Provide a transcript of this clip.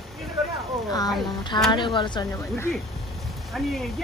आमा, ठाडै उकालो चढ्ने भयो। अनि।